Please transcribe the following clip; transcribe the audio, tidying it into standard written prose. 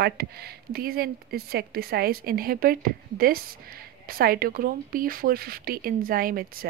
But these insecticides inhibit this cytochrome P450 enzyme itself.